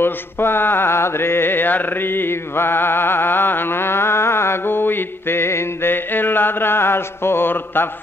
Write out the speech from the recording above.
Padre arrivan coitende e la trasporta.